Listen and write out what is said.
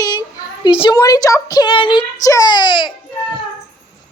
পিসিমণি চপ খেয়ে নিচ্ছে।